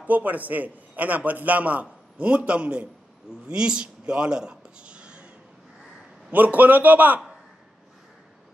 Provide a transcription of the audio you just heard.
આપવો પડશે, એના બદલામાં હું તમને $20 આપીશ. મૂર્ખો નતો બાપ.